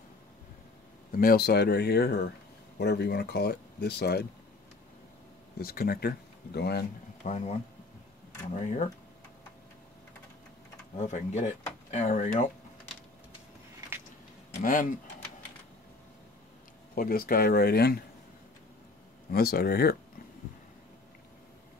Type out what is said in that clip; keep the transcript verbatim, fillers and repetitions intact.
The male side right here, or whatever you want to call it, this side, this connector. Go in and find one. One right here. Oh, if I can get it. There we go. And then plug this guy right in on this side right here.